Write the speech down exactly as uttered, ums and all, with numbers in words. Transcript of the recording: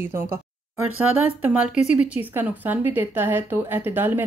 चीज़ों का। और ज़्यादा इस्तेमाल किसी भी चीज़ का नुकसान भी देता है, तो एतदाल में।